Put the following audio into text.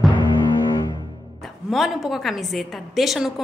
Molha um pouco a camiseta, deixa no